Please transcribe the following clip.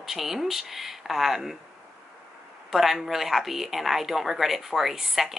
Change. But I'm really happy and I don't regret it for a second.